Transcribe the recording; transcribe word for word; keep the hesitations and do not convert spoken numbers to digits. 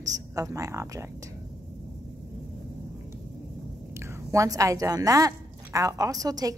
Of my object. Once I've done that, I'll also take